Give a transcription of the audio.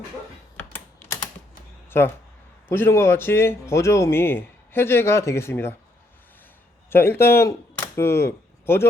자, 보시는 것 같이 버저음이 해제가 되겠습니다. 자, 일단 그 버저